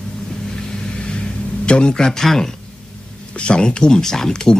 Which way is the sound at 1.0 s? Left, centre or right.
Centre.